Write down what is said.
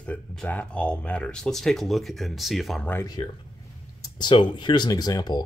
That all matters. Let's take a look and see if I'm right here. So here's an example.